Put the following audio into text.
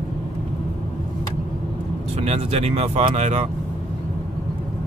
Von der sind ja nicht mehr fahren, Alter.